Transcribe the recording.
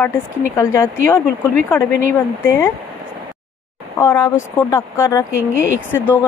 इसकी निकल जाती है और बिल्कुल भी कड़वे नहीं बनते हैं। और अब इसको ढक कर रखेंगे 1 से 2।